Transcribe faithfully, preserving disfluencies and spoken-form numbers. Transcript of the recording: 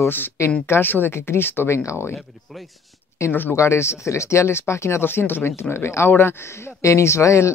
En caso de que Cristo venga hoy. En los lugares celestiales, página doscientos veintinueve. Ahora, en Israel.